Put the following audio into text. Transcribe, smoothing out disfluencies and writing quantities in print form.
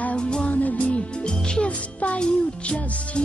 I wanna be kissed by you, just you.